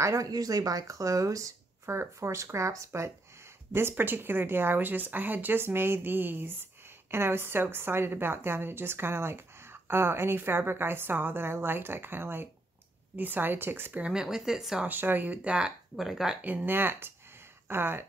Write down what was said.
I don't usually buy clothes for scraps, but this particular day I had just made these and I was so excited about that, and it just kind of like, any fabric I saw that I liked, I kind of like decided to experiment with it. So I'll show you that, what I got in that.